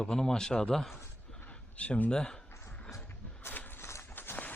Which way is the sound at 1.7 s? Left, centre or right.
Left.